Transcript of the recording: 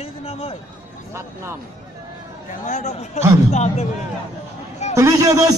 तो लीजिए दोस्तों।